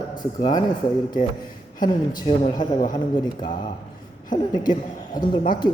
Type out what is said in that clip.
그래서 그 안에서 이렇게 하느님 체험을 하자고 하는 거니까 하느님께 모든 걸 맡기고.